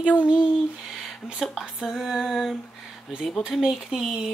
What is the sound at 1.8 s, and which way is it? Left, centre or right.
A woman's voice, centre.